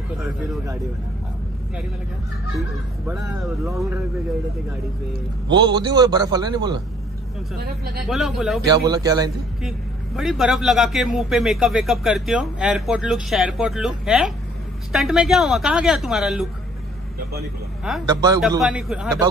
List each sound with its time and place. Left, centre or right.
3.1 s a man's voice: centre
5.5 s a man's voice: centre
7.5 s speech: right
8.1 s a man's voice: centre
8.6 s a man's voice: centre
18.0 s a man's voice: centre